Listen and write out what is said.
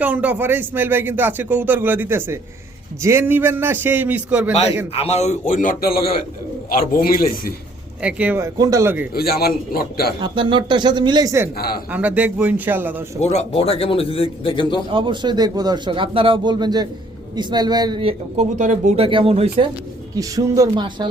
Discount অফারে ইসমাইল ভাই কিন্তু আজকে কবুতরগুলো দিতেছে, যে নিবেন না সেই মিস করবেন। দেখেন। ভাই, আমার ওই নটটার লগে আর বউ মিলাইছি। একেবারে কোনটা লগে? ওই যে আমার নটটা। আপনার নটটার সাথে মিলাইছেন? হ্যাঁ। আমরা দেখবো ইনশাআল্লাহ দর্শক। বউটা কেমন হয়েছে দেখেন তো। অবশ্যই দেখবো দর্শক, আপনারাও বলবেন যে ইসমাইল ভাইয়ের কবুতরের বউটা কেমন হয়েছে, কি সুন্দর মাশাআল্লাহ।